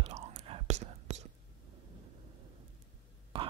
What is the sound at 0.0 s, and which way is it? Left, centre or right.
Whispering, right.